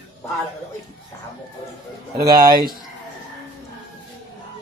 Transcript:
Bahala ka na, uy. Hello guys.